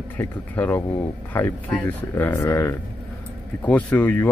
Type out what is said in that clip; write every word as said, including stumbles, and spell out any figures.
Take care of five kids uh, well because you.